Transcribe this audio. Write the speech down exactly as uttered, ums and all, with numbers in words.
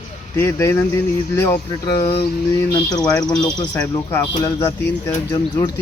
ते दैनंदिन इथले ऑपरेटर नंतर वायरमन लोक, साहेब लोक अकोल्याला जातील, त्या जम जोडतील.